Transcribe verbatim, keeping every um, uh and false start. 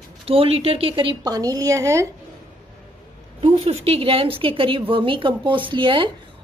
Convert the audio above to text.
दो लीटर के करीब पानी लिया है, दो सौ पचास ग्राम्स के करीब वर्मी कंपोस्ट लिया है।